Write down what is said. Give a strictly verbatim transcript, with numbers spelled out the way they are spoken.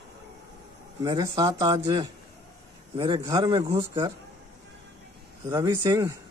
मेरे साथ आज मेरे घर में घुसकर रवि सिंह।